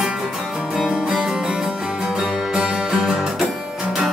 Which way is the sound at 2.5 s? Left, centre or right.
Right.